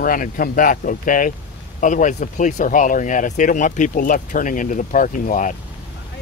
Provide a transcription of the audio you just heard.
Around and come back, okay? Otherwise, the police are hollering at us. They don't want people left turning into the parking lot.